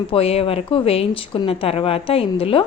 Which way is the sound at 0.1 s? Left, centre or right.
Left.